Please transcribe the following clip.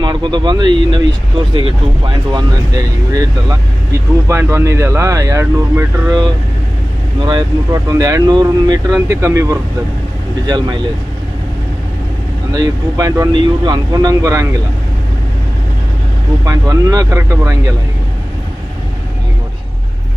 ಮಾಡ್ಕೊತ ಬಂದ್ರೆ ಈ ನಾವು ಇಷ್ಟು ತೋರಿಸ್ತೀವಿ 2.1 ಅಂತೇಳಿ. ಇವ್ರು ಹೇಳ್ತಾರಲ್ಲ, ಈ 2.1 ಇದೆಯಲ್ಲ, 200 ಮೀಟ್ರ್, 150 ಮೀಟ್ರ್, ಒಟ್ಟು ಒಂದು 200 ಮೀಟ್ರ್ ಅಂತ ಕಮ್ಮಿ ಬರ್ತದೆ ಡೀಸೆಲ್ ಮೈಲೇಜ್. ಅಂದರೆ ಈ 2.1 ಇವರು ಅನ್ಕೊಂಡಂಗೆ ಬರಂಗಿಲ್ಲ, 2.1 ಕರೆಕ್ಟ್ ಬರಂಗಿಲ್ಲ. ಈಗ ನೋಡಿ.